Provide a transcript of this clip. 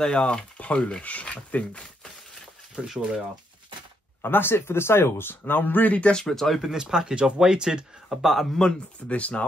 They are Polish, I think. Pretty sure they are. And that's it for the sales. And I'm really desperate to open this package. I've waited about a month for this now.